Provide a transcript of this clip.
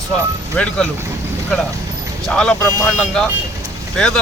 వేడుకలు ఇక్కడ చాలా బ్రహ్మాండంగా పేద.